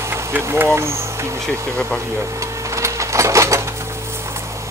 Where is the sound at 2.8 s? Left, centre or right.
Right.